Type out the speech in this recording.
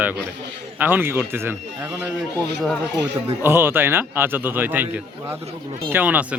টাকা করে। এখন কি করতেছেন? এখন এই যে কবিতা হবে, কবিতা দেখছি। ও তাই না? আচ্ছা দাদা ভাই, thank you. কেমন আছেন?